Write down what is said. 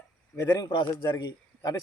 Weathering process జరిగి అంటే.